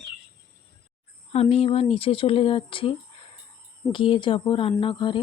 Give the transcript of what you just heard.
আমি এবার নিচে চলে যাচ্ছি, গিয়ে যাব রান্নাঘরে।